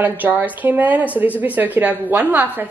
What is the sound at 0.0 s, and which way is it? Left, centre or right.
A woman's voice, right.